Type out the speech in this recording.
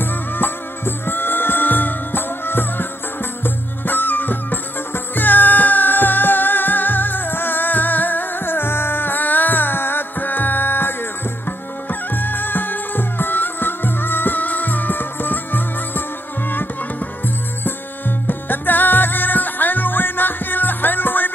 يا تاجر، يا تاجر الحلو نقي الحلو.